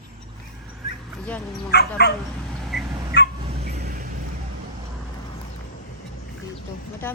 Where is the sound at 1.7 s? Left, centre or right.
Left.